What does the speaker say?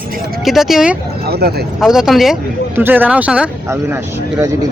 किती जाती होई? अवधात आहे. अवधातामध्ये आहे. तुमचं एकदा नाव सांगा. अविनाश पिराजी.